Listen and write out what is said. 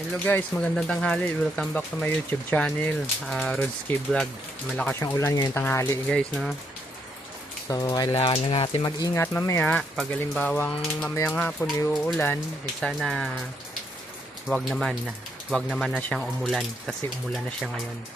Hello guys, magandang tanghali. Welcome back to my YouTube channel, Rodski Vlog. Malakas yung ulan ngayong tanghali guys, no? So, kailangan na natin mag-ingat mamaya. Pag halimbawang mamayang hapon uulan, eh sana wag naman na siyang umulan kasi umulan na siya ngayon.